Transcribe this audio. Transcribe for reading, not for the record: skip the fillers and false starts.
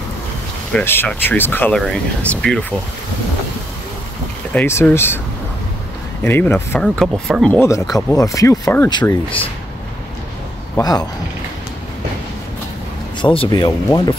Look at that chartreuse coloring. It's beautiful. Acers, and even a fern, couple fern, more than a couple, a few fern trees. Wow. Those would be a wonderful